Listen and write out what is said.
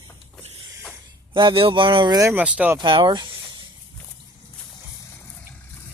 That bill barn over there must still have power.